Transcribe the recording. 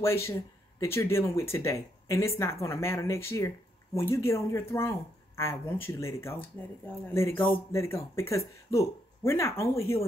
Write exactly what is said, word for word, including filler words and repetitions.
That you're dealing with today, and it's not gonna matter next year. When you get on your throne, I want you to let it go. Let it go, ladies. Let it go. Let it go. Because look, we're not only healing